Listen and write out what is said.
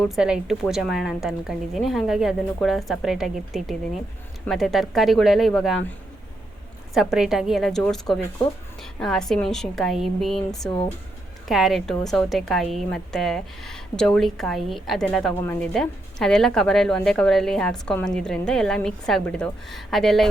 Fruits ಎಲ್ಲ ಇಟ್ಟು ಪೂಜೆ ಮಾಡೋಣ ಅಂತ ಅಂದ್ಕೊಂಡಿದ್ದೀನಿ. ಹಾಗಾಗಿ ಅದನ್ನು ಕೂಡ ಸಪ್ರೇಟಾಗಿ ಎತ್ತಿಟ್ಟಿದ್ದೀನಿ. ಮತ್ತು ತರಕಾರಿಗಳೆಲ್ಲ ಇವಾಗ ಸಪ್ರೇಟಾಗಿ ಎಲ್ಲ ಜೋಡಿಸ್ಕೋಬೇಕು. ಹಸಿಮೆಣ್ಸಿನ್ಕಾಯಿ, ಬೀನ್ಸು, ಕ್ಯಾರೆಟು, ಸೌತೆಕಾಯಿ ಮತ್ತು ಜವಳಿಕಾಯಿ ಅದೆಲ್ಲ ತೊಗೊಂಬಂದಿದ್ದೆ. ಅದೆಲ್ಲ ಕವರಲ್ಲಿ, ಒಂದೇ ಕವರಲ್ಲಿ ಹಾಕ್ಸ್ಕೊಂಬಂದಿದ್ದರಿಂದ ಎಲ್ಲ ಮಿಕ್ಸ್ ಆಗಿಬಿಟ್ಟಿದ್ದವು ಅದೆಲ್ಲ.